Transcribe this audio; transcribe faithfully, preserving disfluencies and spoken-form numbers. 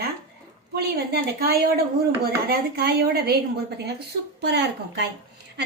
புளி வந்து அந்த காயோட ஊறும் போது, அதாவது காயோட வேகும் போது பார்த்தீங்கன்னா சூப்பராக இருக்கும் காய்.